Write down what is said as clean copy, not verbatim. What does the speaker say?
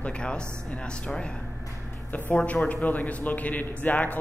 House in Astoria. The Fort George building is located exactly